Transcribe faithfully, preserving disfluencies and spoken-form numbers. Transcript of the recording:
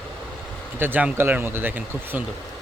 এটা জাম কালারের মধ্যে দেখেন, খুব সুন্দর।